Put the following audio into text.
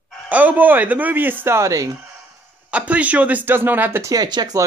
Oh boy, the movie is starting! I'm pretty sure this does not have the THX logo.